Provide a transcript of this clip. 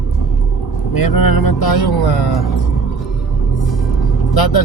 Meron na naman tayong dadalhin.